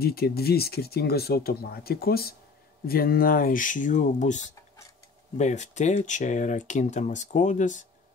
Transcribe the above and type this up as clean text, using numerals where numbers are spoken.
Dvi skirtingos automatikos. Viena iš jų bus BFT, čia yra kintamas kodas.